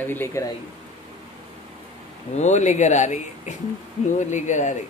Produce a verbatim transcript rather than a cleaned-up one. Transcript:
अभी लेकर आई, वो लेकर आ रही है, वो लेकर आ रही।